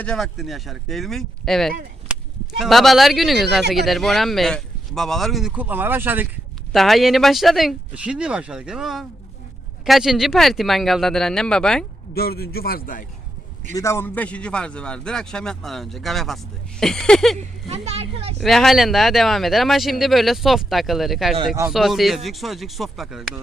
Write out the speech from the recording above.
Gece vaktini yaşarık değil mi? Evet. Evet. Babalar gününüz nasıl gider Boran Bey? Babalar günü kutlamaya başladık. Daha yeni başladın. Şimdi başladık değil mi ama? Kaçıncı parti mangaldadır annem baban? Dördüncü farzdayız. Bir de onun beşinci farzı vardır. Akşam yatmadan önce kahve faslı. Hem de arkadaşlar. Ve halen daha devam eder. Ama şimdi böyle soft takılırık artık. Evet, Sosis. burgercik, sosicik, soft bakarık.